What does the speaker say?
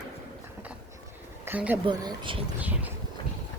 Kanka bu arada bir şey diyeceğim.